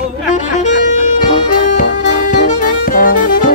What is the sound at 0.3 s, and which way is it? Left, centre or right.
Music, left.